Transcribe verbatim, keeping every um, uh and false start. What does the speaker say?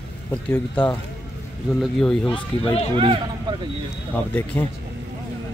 प्रतियोगिता जो लगी हुई है उसकी भाई पूरी आप देखें।